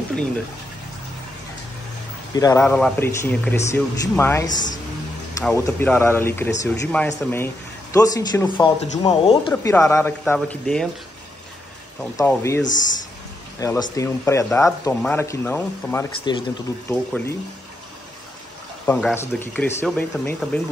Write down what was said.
Linda. Pirarara lá pretinha cresceu demais. A outra pirarara ali cresceu demais também. Tô sentindo falta de uma outra pirarara que tava aqui dentro. Então talvez elas tenham predado. Tomara que não. Tomara que esteja dentro do toco ali. O pangaço daqui cresceu bem também. Tá bem